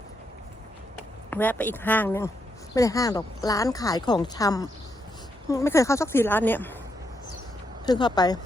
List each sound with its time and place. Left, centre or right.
1.3 s speech: centre
7.9 s speech: centre